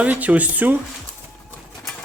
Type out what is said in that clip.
Навіть ось цю.